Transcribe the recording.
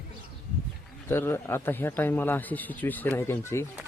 तर आता ह्या टायमाला अशी सिच्युएशन आहे त्यांची.